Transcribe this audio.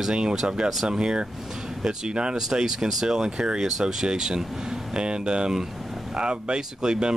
Which I've got some here. It's the United States Conceal and Carry Association, and I've basically been